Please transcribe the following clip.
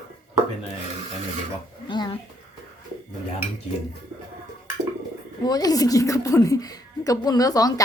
เป็นไอ้อันนี้เดี๋ยวบอก อิหยัง น้ำยามันจีน โอ้ยยังสิกินกระปุ่นกระปุ่นเหลือสองจาน